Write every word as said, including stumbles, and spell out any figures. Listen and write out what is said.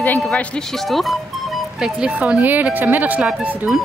Denken, waar is Lucius toch? Kijk, die ligt gewoon heerlijk zijn middagslaapje te doen.